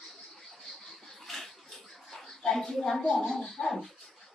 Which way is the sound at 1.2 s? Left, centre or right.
Centre.